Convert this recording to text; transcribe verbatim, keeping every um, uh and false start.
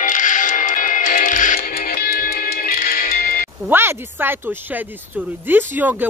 Why I decide to share this story? This young girl.